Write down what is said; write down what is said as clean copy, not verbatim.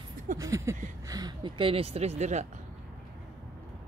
Ikay na stress dira.